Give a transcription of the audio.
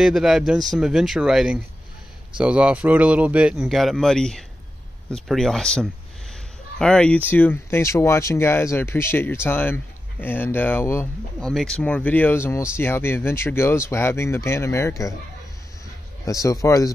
That I've done some adventure riding. So I was off-road a little bit and got it muddy. It was pretty awesome. All right, YouTube, thanks for watching, guys. I appreciate your time, and I'll make some more videos and we'll see how the adventure goes with having the Pan America. But so far, this